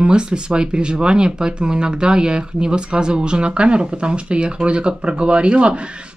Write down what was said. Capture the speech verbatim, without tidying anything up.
Мысли, свои переживания, поэтому иногда я их не высказываю уже на камеру, потому что я их вроде как проговорила.